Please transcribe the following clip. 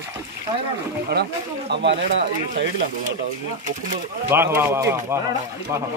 ആ വലയുടെ ഈ സൈഡിലാണ് തോന്നുന്നു കേട്ടോ. വാ വാ വാ വാ വാ.